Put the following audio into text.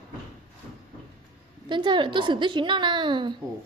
Tub Ntxawg, Tub Xwm twb tsis noj na.